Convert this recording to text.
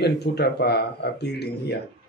Even put up a building here.